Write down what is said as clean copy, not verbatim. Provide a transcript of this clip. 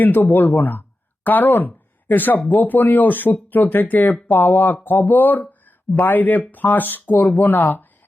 কিন্তু বলবো না, কারণ এসব গোপনীয় সূত্র থেকে পাওয়া খবর বাইরে ফাঁস করব না।